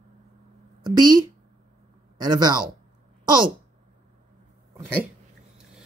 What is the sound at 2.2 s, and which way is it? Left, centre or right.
Speech, centre.